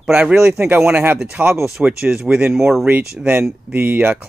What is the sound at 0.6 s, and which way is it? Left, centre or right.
Speech, right.